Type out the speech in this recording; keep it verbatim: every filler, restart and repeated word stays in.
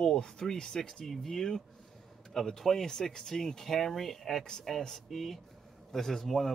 Full three sixty view of a twenty sixteen Camry X S E. This is one of